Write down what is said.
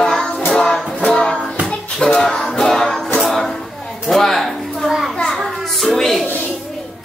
Cluck, cluck, cluck, cluck, cluck. Quack. Squeak.